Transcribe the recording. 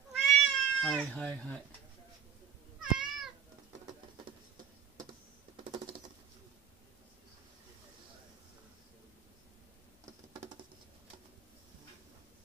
はいはいはい。